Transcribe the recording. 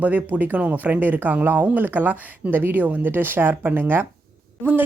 ரொம்பவே பிடிக்கணும் உங்கள் ஃப்ரெண்டு இருக்காங்களோ அவங்களுக்கெல்லாம் இந்த வீடியோ வந்துட்டு ஷேர் பண்ணுங்கள். இவங்க.